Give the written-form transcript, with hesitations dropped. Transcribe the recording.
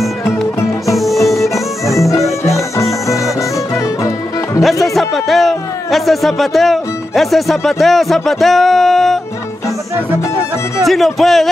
Ese zapateo, ese zapateo, ese zapateo, zapateo. Si no puede.